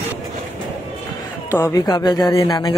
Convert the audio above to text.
तो अभी काव्या जा रही है नाना के।